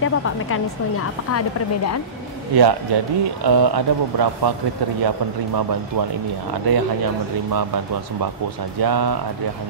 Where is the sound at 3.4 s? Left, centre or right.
Right.